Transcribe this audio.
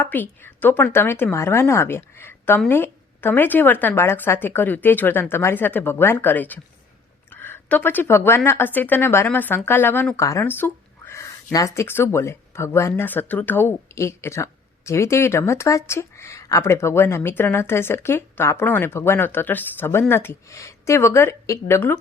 આપી તો પણ તમે તે મારવા ન આવ્યા. તમે જે વર્તન બાળક સાથે કર્યું તે જ વર્તન તમારી સાથે ભગવાન કરે છે. તો પછી ભગવાનના અસ્તિત્વના બારામાં શંકા લાવવાનું કારણ શું? નાસ્તિક શું બોલે? ભગવાનના શત્રુ થવું એ જેવી તેવી રમત વાત છે? આપણે ભગવાનના મિત્ર ન થઈ શકીએ તો આપણો અને ભગવાનનો તટસ્થ સંબંધ નથી. તે વગર એક ડગલું.